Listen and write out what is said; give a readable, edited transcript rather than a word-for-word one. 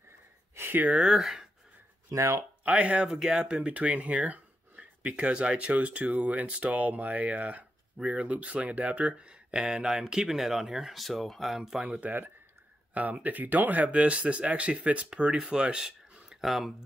Here. Now, I have a gap in between here because I chose to install my rear Loopsling adapter, and I am keeping that on here, so I'm fine with that. If you don't have this, this actually fits pretty flush.